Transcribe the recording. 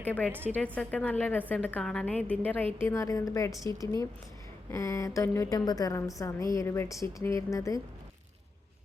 ബെഡ്ഷീറ്റ്സൊക്കെ നല്ല രസമുണ്ട് കാണാൻ. ഇതിന്റെ റേറ്റ് എന്ന് പറയുന്നത് ബെഡ്ഷീറ്റിന് 99 ദിർഹംസാണ് ഈ ഒരു ബെഡ്ഷീറ്റിന് വരുന്നത്.